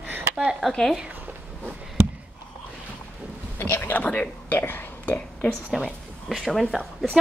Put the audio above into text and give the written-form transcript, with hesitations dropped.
But okay. Okay, we're gonna put her there. There. There's the snowman. The snowman fell. The